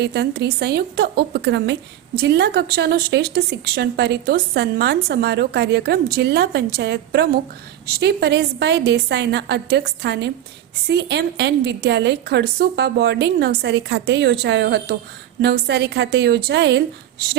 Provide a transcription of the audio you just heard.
તંત્રી સંયુક્ત ઉપક્રમે જિલ્લા કક્ષાનો શ્રેષ્ઠ શિક્ષણ પરિતોષ સન્માન સમારોહ કાર્યક્રમ જિલ્લા પંચાયત પ્રમુખ શ્રી પરેશભાઈ દેસાઈના અધ્યક્ષસ્થાને સીએમએન વિદ્યાલય, ખડસુપા બોર્ડિંગ, નવસારી ખાતે યોજાયો હતો. નવસારી ખાતે યોજાયેલ.